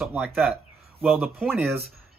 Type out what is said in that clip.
Something like that. Well, the point is,